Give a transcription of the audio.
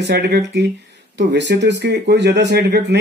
Side effect की, तो वैसे तो इसके कोई ज्यादा साइड इफेक्ट नहीं।